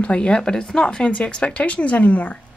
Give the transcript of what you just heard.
Plate yet, but it's not Fancy Expectations anymore.